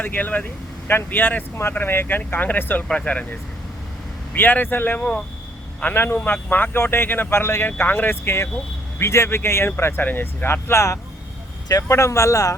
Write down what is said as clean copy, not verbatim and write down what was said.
అది గెలవది, కానీ బీఆర్ఎస్కి మాత్రమే కానీ కాంగ్రెస్ వాళ్ళు ప్రచారం చేశారు. బీఆర్ఎస్ వాళ్ళు ఏమో అన్న నువ్వు మాకు ఓటేయకైనా పర్లేదు కానీ కాంగ్రెస్కి వేయకు, బీజేపీకి వేయని ప్రచారం చేసారు. అట్లా చెప్పడం వల్ల.